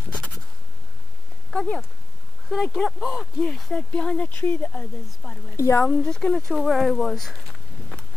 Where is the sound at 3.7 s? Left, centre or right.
Centre.